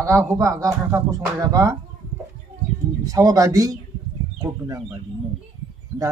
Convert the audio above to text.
A·gakoba a·gakrakako songreraba sawa badi, gopinrang badi mo.